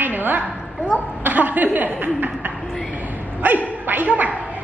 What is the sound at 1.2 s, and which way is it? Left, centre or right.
Chuckle, right.